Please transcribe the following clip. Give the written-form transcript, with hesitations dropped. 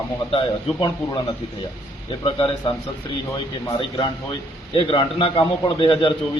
કામો હતા એ હજુ પણ પૂર્ણ નથી થયા. એ પ્રકારે સાંસદશ્રી હોય કે મારી ગ્રાન્ટ હોય, એ ગ્રાન્ટના કામો પણ 2024.